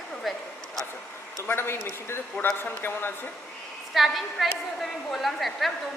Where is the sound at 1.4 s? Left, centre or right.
Left.